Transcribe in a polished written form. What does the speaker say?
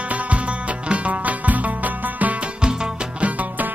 (no speech)